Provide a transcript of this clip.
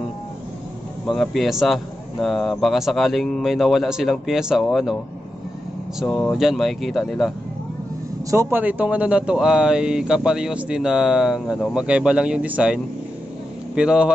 mga pyesa na baka sakaling may nawala silang pyesa o ano. So diyan makikita nila. So far itong ano na to ay kaparehas din ng ano, magkaiba lang yung design. Pero